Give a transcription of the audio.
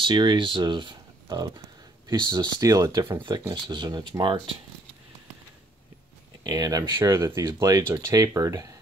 Series of pieces of steel at different thicknesses, and it's marked. And I'm sure that these blades are tapered.